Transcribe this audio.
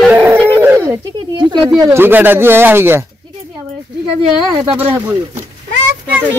টিকাটা দিয়ে আহি গে। টিকা দিয়ে তারপরে বই।